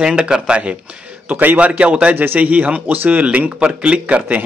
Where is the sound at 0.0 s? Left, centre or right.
Centre.